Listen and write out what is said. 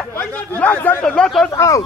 You ask them to lock us out.